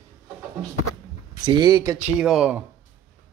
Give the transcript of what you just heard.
Sí, qué chido.